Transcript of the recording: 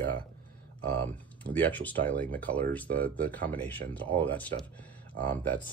The actual styling, the colors, the combinations, all of that stuff. That's